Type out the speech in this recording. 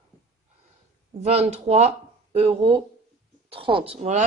23,30 €. Voilà.